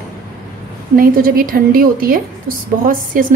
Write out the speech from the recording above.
नहीं तो जब ये ठंडी होती है तो बहुत सी इसमें।